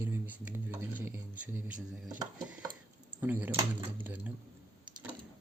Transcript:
Ürünleri söyleyebilirsiniz arkadaşlar. Ona göre onların da videolarını.